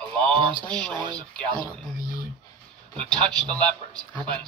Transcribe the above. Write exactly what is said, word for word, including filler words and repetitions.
Along the And I'll tell you why shores of I don't Galilee, believe that that who touched the will happen. lepers and cleansed.